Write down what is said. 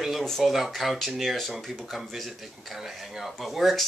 A little fold-out couch in there so when people come visit, they can kind of hang out. But we're